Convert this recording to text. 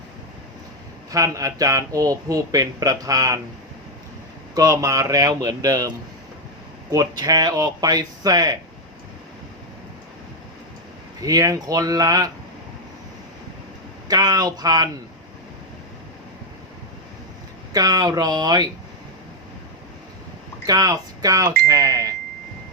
ท่านอาจารย์โอผู้เป็นประธาน ก็มาแล้วเหมือนเดิม กดแชร์ออกไปแซ่ เพียงคนละ 9,999 แชร์